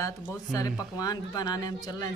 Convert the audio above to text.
तो बहुत सारे पकवान भी बनाने हम चल रहे हैं।